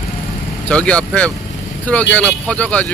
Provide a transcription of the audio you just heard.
저기 앞에 트럭이 하나 퍼져가지고.